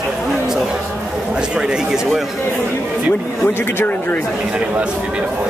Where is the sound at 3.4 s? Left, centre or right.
Left.